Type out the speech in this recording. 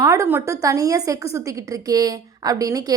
மாடு மட்டும் தனியாக செக்கு சுற்றிக்கிட்டு இருக்கே அப்படின்னு.